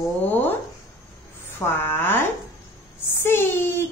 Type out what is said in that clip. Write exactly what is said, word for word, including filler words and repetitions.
Four, five, six.